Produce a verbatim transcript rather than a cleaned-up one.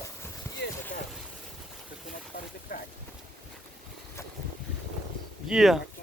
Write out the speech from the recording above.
Є.